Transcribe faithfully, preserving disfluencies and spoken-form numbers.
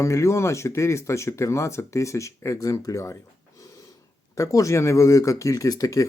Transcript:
Мільйона чотириста чотирнадцять тисяч екземплярів. Також є невелика кількість таких.